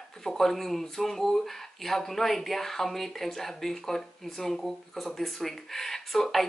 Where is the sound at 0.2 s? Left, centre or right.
Centre.